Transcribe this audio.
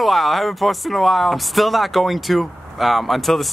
A while. I haven't posted in a while. I'm still not going to until the